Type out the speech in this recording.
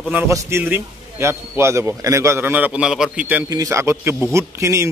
আপোনালোকৰ ষ্টীল ৰিম ইয়াত পোৱা যাব। এনেকুৱা ধৰণৰ আপোনালোকৰ fit and finish আগতকৈ বহুতখিনি।